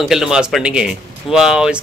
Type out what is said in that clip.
Uncle नमाज पढ़ने गए हैं। वाह।